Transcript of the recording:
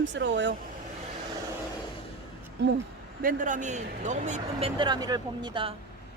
스러워요. 어머, 맨드라미 너무 이쁜 맨드라미를 봅니다.